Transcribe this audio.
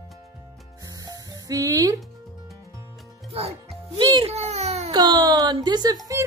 4. Vierkant. Dis 'n.